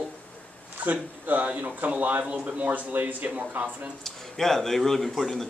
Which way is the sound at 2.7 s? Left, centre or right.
Right.